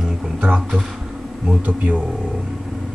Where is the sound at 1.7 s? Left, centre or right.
Right.